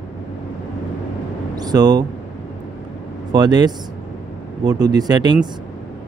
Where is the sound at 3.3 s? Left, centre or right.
Centre.